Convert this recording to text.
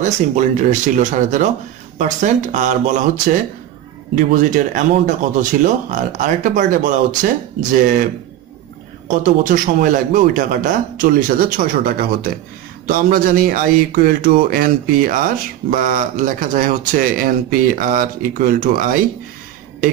Simple interest ছিল 13.5%। আর বলা হচ্ছে ডিপোজিটের অ্যামাউন্টটা কত ছিল। আর আরেকটা পার্টে বলা হচ্ছে যে কত বছর সময় লাগবে ওই টাকাটা 40,600 টাকা হতে। তো আমরা জানি I equal to NPR, বা লেখা যায় হচ্ছে NPR equal to I.